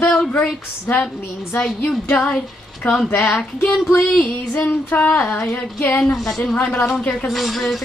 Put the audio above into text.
Bell breaks, that means that you died. Come back again, please, and try again. That didn't rhyme, but I don't care because it was really.